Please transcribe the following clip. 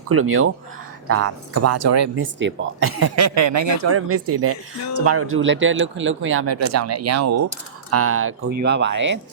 ခုလိုမျိုးဒါကမ္ဘာကျော်တဲ့ Miss တွေပေါ့၊နိုင်ငံကျော်တဲ့ Miss တွေနဲ့ကျမတို့အတူလက်တွဲလုပ်ခွင့်ရမယ့်အတွက်ကြောင့်လည်းအရမ်းကိုဂုဏ်ယူရပါတယ်။